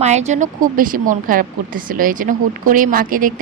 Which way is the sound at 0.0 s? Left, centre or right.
Right.